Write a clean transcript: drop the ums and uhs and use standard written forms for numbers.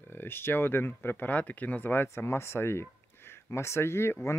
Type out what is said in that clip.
Ще один препарат, який називається Масаї. Масаї, вони